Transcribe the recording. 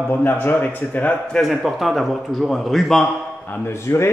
Bonne largeur, etc. Très important d'avoir toujours un ruban à mesurer.